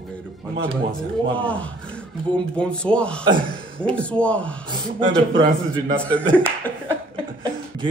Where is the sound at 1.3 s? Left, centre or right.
Centre.